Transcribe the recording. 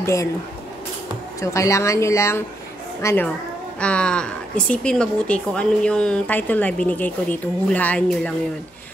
Din. So, kailangan nyo lang, isipin mabuti kung ano yung title na binigay ko dito. Hulaan nyo lang yun.